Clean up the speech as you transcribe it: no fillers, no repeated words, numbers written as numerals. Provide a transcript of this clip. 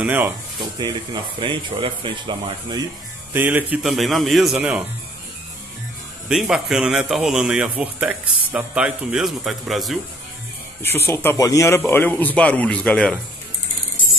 Né, ó. Então tem ele aqui na frente, olha a frente da máquina aí. Tem ele aqui também na mesa, né, ó. Bem bacana, né? Tá rolando aí a Vortex da Taito mesmo, Taito Brasil. Deixa eu soltar a bolinha, olha os barulhos, galera.